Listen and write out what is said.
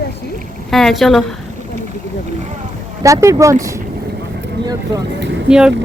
হ্যাঁ চলো, রাতের brunch, New York.